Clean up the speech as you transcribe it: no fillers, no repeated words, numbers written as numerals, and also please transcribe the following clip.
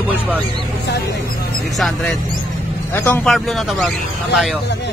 Bulls, boss? 600. Etong Parblo na to, boss. Kabayo.